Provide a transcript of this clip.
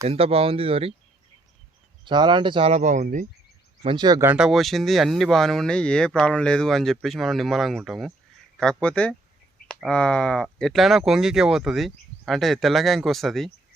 ఎంత బాగుంది వరి, చాలా అంటే చాలా బాగుంది. మంచిగా గంట పోసింది, అన్నీ బాగానే ఉన్నాయి, ఏ ప్రాబ్లం లేదు అని చెప్పేసి మనం నిమ్మలంగా ఉంటాము. కాకపోతే ఎట్లయినా కొంగికే పోతుంది, అంటే తెల్లకాయకి వస్తుంది.